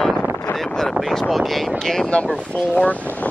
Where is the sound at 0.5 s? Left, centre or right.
Left.